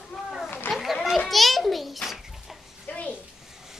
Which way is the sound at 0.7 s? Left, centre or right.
Centre.